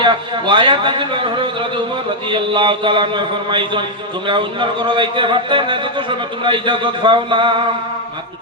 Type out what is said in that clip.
ও আয়াত নাযিল হওয়ার পরে হযরত উমর রাদিয়াল্লাহু তাআলা আনহু ফরমাইছইন, তোমরা অন্যর ঘরো যাইতে পারতায় না যত সময় তোমরা ইজাজত পাও না।